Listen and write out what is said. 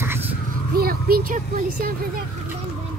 Y los pinches policías se dejan. Ven, ven.